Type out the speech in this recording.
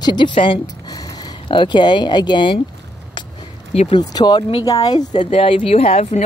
To defend. Okay, again, you taught me, guys, that if you have no